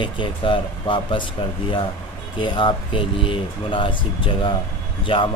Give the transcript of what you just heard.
कहकर वापस कर दिया कि आपके लिए मुनासिब जगह जामा।